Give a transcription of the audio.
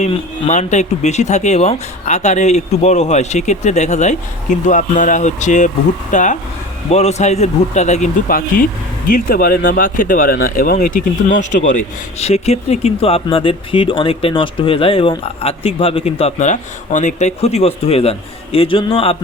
পরিমাণটা একটু বেশি থাকে এবং আকারে একটু বড় হয়, সেক্ষেত্রে দেখা যায় কিন্তু আপনারা হচ্ছে ভুট্টা, বড় সাইজের ভুট্টাটা কিন্তু পাখি গিলতে পারে না বা খেতে পারে না এবং এটি কিন্তু নষ্ট করে। সেক্ষেত্রে কিন্তু আপনাদের ফিড অনেকটাই নষ্ট হয়ে যায় এবং আর্থিকভাবে কিন্তু আপনারা অনেকটাই ক্ষতিগ্রস্ত হয়ে যান। এজন্য।